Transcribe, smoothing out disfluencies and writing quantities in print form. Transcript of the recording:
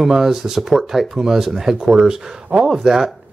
Pumas, the support type Pumas, and the headquarters, all of that.